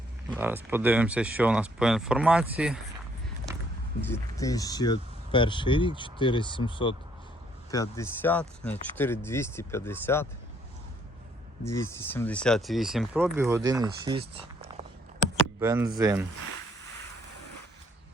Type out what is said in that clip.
Зараз подивимося, що у нас по інформації. 2001 рік, 4750, ні, 4250, 278 пробіг, 1,6 бензин.